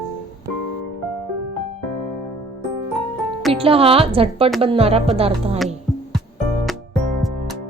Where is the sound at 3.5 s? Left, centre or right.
Centre.